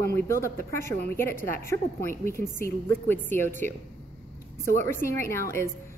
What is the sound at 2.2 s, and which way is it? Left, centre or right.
A woman's voice, centre.